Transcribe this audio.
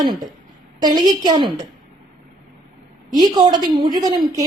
തെളിയിക്കാനുണ്ട്. ഈ കോടതി മുഴുവനും.